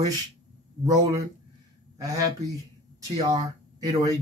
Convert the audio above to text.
Wish Roland a happy TR-808.